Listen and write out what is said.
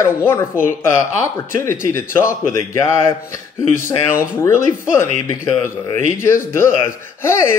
A wonderful opportunity to talk with a guy who sounds really funny because he just does. Hey,